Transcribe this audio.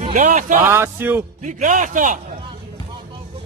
De graça! Fácil! De graça!